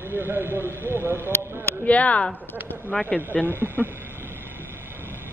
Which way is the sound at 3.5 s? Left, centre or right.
Right.